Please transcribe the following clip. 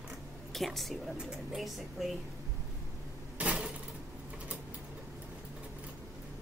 Can't see what I'm doing. Basically,